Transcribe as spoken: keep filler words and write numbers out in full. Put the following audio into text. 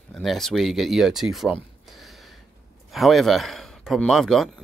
And that's where you get E O two from. However, problem I've got,